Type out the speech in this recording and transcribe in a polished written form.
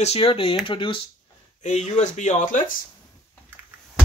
This year they introduced a USB outlets.